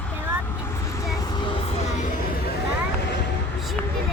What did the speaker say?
Devam edeceğiz sizlerle beraber. Şimdilik.